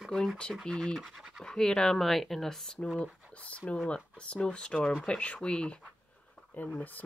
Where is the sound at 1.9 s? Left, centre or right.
Centre.